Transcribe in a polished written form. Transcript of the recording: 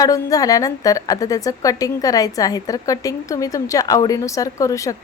काढून झाल्यानंतर आता त्याचं कटिंग करायचं आहे. तर कटिंग तुम्ही तुमच्या आवडीनुसार करू शकता.